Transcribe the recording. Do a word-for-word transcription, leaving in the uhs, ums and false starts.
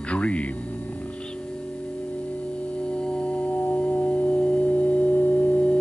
Dreams.